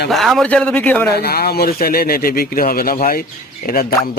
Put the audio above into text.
আমার চাইলে তো বিক্রি হবে না। না, আমার চাইলে নেটে বিক্রি হবে না ভাই, এটার দাম।